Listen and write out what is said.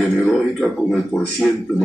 Epidemiológica con el por ciento.